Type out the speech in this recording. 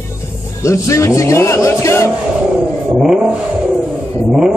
Let's see what you got. Let's go.